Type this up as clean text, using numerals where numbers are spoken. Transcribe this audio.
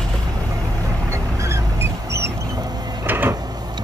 (no speech)